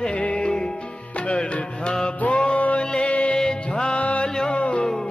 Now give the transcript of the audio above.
અડધા બોલે ઝાલ્યો.